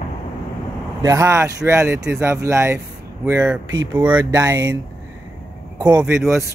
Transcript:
The harsh realities of life where people were dying, COVID was